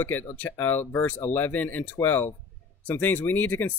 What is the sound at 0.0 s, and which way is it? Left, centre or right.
Speech, left.